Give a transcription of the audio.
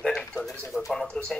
Entonces se fue con otro señor.